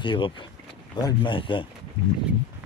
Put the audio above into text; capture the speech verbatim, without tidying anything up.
Sirup. Waldmeister.